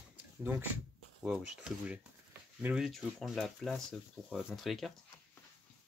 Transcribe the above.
Donc, waouh, j'ai tout fait bouger. Mélodie, tu veux prendre la place pour montrer les cartes?